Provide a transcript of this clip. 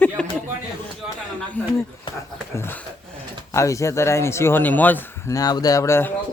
આવી છે ત્યારે અહીંની સિહોરની મોજ ને આ બધા આપણે.